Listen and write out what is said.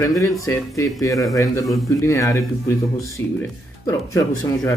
Prendere il 7 per renderlo il più lineare e il più pulito possibile, però ce la possiamo già.